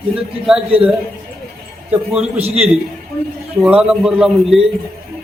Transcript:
तिनं ती काय केलं, त्या पोरीपाशी गेली 16 नंबरला, म्हणली.